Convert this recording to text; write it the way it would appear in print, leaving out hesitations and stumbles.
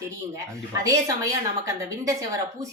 தெரியுங்க. அதே சமயம் நமக்கு அந்த விண்ட செவரை பூசி.